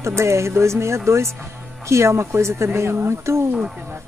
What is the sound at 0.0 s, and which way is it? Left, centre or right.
Speech, right.